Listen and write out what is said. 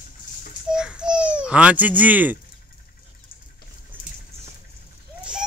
हाँ चीजी।